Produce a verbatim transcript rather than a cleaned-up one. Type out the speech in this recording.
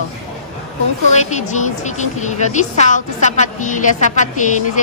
Com colete jeans fica incrível. De salto, sapatilha, sapatênis.